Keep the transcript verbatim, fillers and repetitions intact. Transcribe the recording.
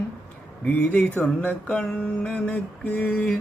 கீதை சொன்ன கண்ணனுக்கு.